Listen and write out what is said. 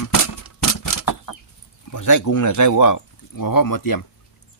พอใส่กุ้งแล้วใส่หัวหอมหัวเทียม